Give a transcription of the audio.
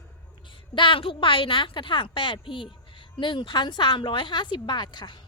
ด่างทุกใบนะ กระถาง8พี่ 1,350 บาทค่ะ